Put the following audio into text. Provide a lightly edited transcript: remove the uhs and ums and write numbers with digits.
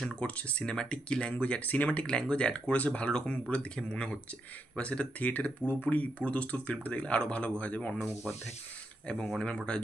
করছে, সিনেম্যাটিক কী language add, cinematic language add করেছে ভালো রকম বলে দেখে মনে হচ্ছে। এবার সেটা থিয়েটারে পুরোপুরি পুরোদস্তুর ফিল্মটা দেখলে আরও ভালো বোঝা যাবে। অর্ণব মুখোপাধ্যায় এবং অনির্বাণ ভট্টাচার্য।